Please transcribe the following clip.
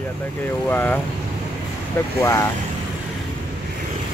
Giờ tới kêu Đức Hòa.